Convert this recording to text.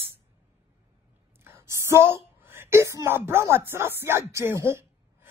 So if McBrown atena ase adwen ho.